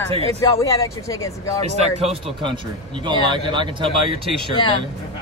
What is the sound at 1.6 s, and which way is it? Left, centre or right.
Speech, right.